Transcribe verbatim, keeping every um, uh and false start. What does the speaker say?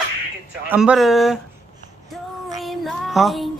अंबर, हाँ।